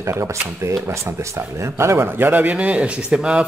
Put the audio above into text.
Carga bastante, bastante estable, ¿eh? Vale, bueno, y ahora viene el sistema.